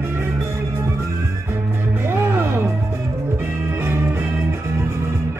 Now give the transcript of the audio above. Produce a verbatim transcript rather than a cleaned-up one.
Wow.